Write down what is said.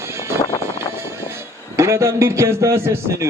Buradan bir kez daha sesleniyorum.